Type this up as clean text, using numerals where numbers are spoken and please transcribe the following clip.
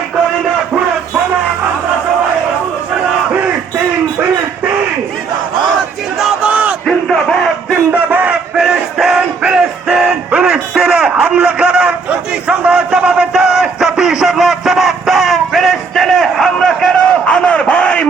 করি না বুলেট বোমা, আমরা সবাই ফিলিস্তিন, ফিলিস্তিন জিন্দাবাদ, জিন্দাবাদ, জিন্দাবাদ। ফিলিস্তিন, ফিলিস্তিন। ফিলিস্তিনে হামলা কেন? জাতিসংঘ জবাব দেয়। জাতিসংঘ জবাব দাও। ফিলিস্তিনে হামলা কেন? আমার ভাই।